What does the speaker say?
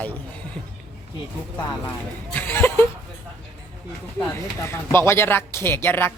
ขี่ทุกตาลาย ขี่ทุกตาเทศบาล บอกว่าอย่ารักแขกอย่ารัก